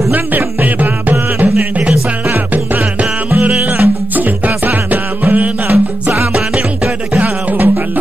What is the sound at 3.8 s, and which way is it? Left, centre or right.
Music, right.